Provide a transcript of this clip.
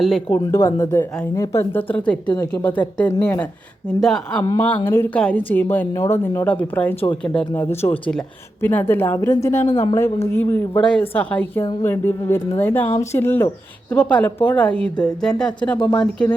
അല്ലേ കൊണ്ടുവന്നത്? അതിനിപ്പോൾ എന്തത്ര തെറ്റ് നോക്കുമ്പോൾ തെറ്റ് തന്നെയാണ്. നിന്റെ അമ്മ അങ്ങനെ ഒരു കാര്യം ചെയ്യുമ്പോൾ എന്നോടോ നിന്നോടോ അഭിപ്രായം ചോദിക്കണ്ടായിരുന്നു, അത് ചോദിച്ചില്ല. പിന്നെ അതല്ല, അവരെന്തിനാണ് നമ്മളെ ഈ ഇവിടെ സഹായിക്കാൻ വേണ്ടി വരുന്നത്? അതിന്റെ ആവശ്യമില്ലല്ലോ. ഇതിപ്പോൾ പലപ്പോഴായി ഇതെന്റെ അച്ഛനെ അപമാനിക്കുന്ന.